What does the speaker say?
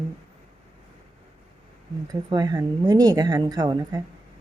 ค่อยๆ หัน มือนี้ก็หันเข้านะคะ